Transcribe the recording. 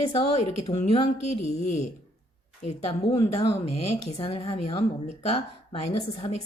그래서 이렇게 동류항끼리 일단 모은 다음에 계산을 하면 뭡니까? 마이너스 3x.